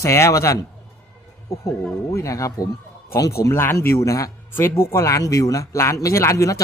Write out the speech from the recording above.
สว่าท่าน โอ้โหนะครับผมของผมล้านวิวนะฮะ Facebook ก็ล้านวิวนะล้านไม่ใช่ล้านวิวนะ